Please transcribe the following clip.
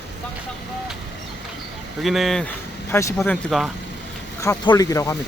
여기는 80%가 카톨릭이라고 합니다.